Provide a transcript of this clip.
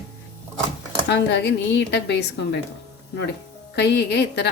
ಹಾಗಾಗಿ ನೀಟಾಗಿ ಬೇಯಿಸ್ಕೊಬೇಕು. ನೋಡಿ, ಕೈಗೆ ಈ ಥರ.